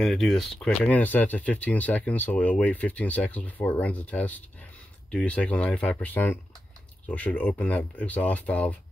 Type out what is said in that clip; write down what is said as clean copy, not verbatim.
Going to do this quick. I'm going to set it to 15 seconds, so it'll wait 15 seconds before it runs the test. Duty cycle 95%. So it should open that exhaust valve.